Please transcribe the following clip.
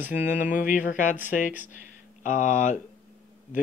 In the movie, for God's sakes. The